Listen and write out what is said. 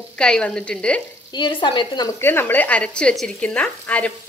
കുക്കായി വന്നിട്ടുണ്ട്. ഈ ഒരു സമയത്ത് നമുക്ക് നമ്മൾ അരച്ചു വെച്ചിരിക്കുന്ന അരപ്പ്